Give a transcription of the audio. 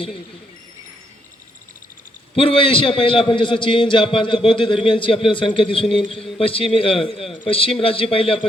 पूर्व एशिया पाहिलं आपण, जसं चीन, जापान, तर बौद्ध धर्मियांची आपल्याला संख्या दिसून येईल. पश्चिम राज्य पाहिले आपण.